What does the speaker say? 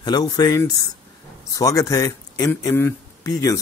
Hello friends, स्वागत है MM pigeons.